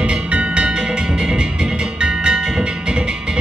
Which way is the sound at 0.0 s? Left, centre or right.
Right.